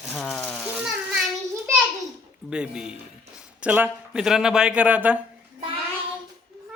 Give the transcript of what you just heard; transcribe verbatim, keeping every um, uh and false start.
हां. मम्मा आणि ही baby. Baby. चला मित्रांना, बाय करा आता. बाय.